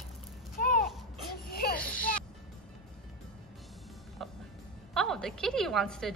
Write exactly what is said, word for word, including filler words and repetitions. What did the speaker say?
Oh, the kitty wants to